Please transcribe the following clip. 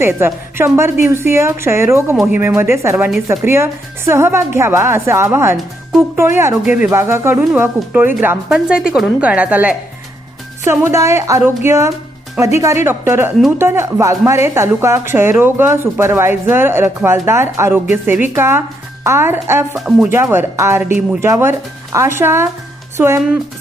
तसेच 100 दिवसीय क्षयरोग मोहिमेमध्ये सर्वांनी सक्रिय सहभाग घ्यावा, असं आवाहन कुकटोळी आरोग्य विभागाकडून व कुकटोळी ग्रामपंचायतीकडून करण्यात आलंय. समुदाय आरोग्य अधिकारी डॉक्टर नूतन वाघमारे, तालुका क्षयरोग सुपरवायझर रखवालदार, आरोग्य सेविका RF Mujawar, RD Mujawar, आशा स्वयं.